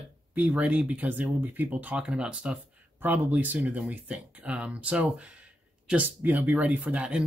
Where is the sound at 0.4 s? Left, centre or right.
Right.